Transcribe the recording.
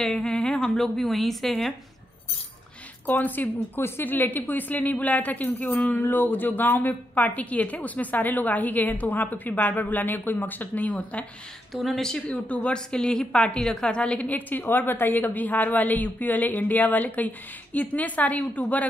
रहे हैं, हम लोग भी वहीं से हैं। कौन सी किसी रिलेटिव को इसलिए नहीं बुलाया था क्योंकि उन लोग जो गांव में पार्टी किए थे उसमें सारे लोग आ ही गए हैं, तो वहाँ पे फिर बार बार बुलाने का कोई मकसद नहीं होता है। तो उन्होंने सिर्फ यूट्यूबर्स के लिए ही पार्टी रखा था। लेकिन एक चीज़ और बताइएगा, बिहार वाले, यूपी वाले, इंडिया वाले, कहीं इतने सारे यूट्यूबर।